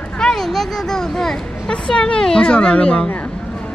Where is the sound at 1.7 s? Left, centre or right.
Centre.